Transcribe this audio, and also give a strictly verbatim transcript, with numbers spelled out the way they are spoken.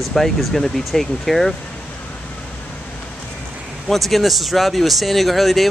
This bike is gonna be taken care of. Once again, this is Robbie with San Diego Harley Davidson.